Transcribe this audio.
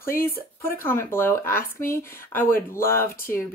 Please put a comment below, ask me. I would love to.